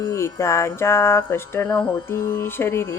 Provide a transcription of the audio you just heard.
त्यांच्या कष्ट न होती शरीरी.